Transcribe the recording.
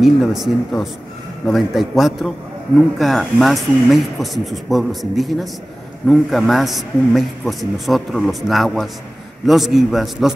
1994, nunca más un México sin sus pueblos indígenas, nunca más un México sin nosotros, los nahuas, los gibas, los